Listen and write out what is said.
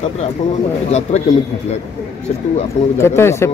ତାପରେ ଆପଣମାନଙ୍କର ଯାତ୍ରା କେମିତି ଥିଲା ସେଠୁ ଆପଣଙ୍କ କେତେ?